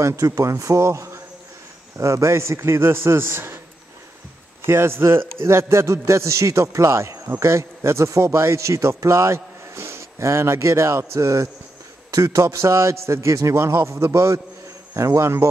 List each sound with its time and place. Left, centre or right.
0.0 s a man's voice: right
4.6 s a man's voice: right